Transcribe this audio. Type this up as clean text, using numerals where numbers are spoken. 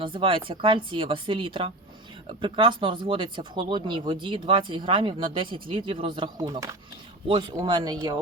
Називається кальцієва селітра. Прекрасно розводиться в холодній воді, 20 грамів на 10 літрів розрахунок. Ось у мене є.